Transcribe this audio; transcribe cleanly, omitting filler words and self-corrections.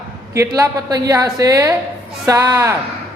કેટલા પતંગિયા હશે? 7.